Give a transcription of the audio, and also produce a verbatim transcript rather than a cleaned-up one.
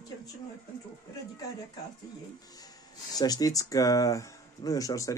Și noi pentru ridicarea casei ei. Să știți că nu e ușor să